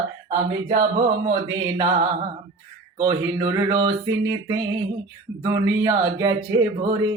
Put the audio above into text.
আমি যাব মদিনা। কোহিনুর রোশনিতে দুনিয়া গেছে ভরে।